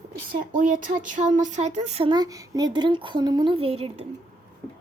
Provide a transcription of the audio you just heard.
Sen o yatağı çalmasaydın sana Nether'ın konumunu verirdim.